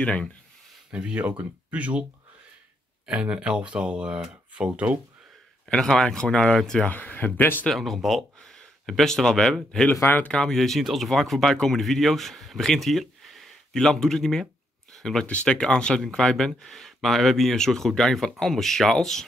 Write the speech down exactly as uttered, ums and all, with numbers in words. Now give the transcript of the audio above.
Hierheen. Dan hebben we hier ook een puzzel en een elftal uh, foto. En dan gaan we eigenlijk gewoon naar het, ja, het beste, ook nog een bal. Het beste wat we hebben, de hele Feyenoordkamer. Jullie zien het al zo vaak voorbij komen in de video's. Het begint hier. Die lamp doet het niet meer, omdat ik de stekker aansluiting kwijt ben. Maar we hebben hier een soort gordijn van allemaal sjaals.